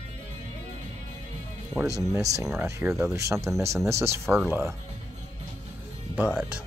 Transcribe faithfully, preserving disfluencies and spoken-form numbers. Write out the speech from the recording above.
What is missing right here, though? There's something missing. This is Furla, but